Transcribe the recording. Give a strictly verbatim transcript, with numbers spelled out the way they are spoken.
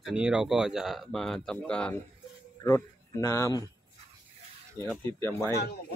ทีนี้เราก็จะมาทำการ รดน้ำ นี่ครับที่เตรียมไว้